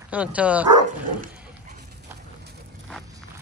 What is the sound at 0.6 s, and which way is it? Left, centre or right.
Speech, right.